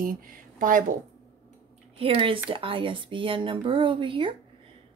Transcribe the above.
Bible. Here is the ISBN number over here.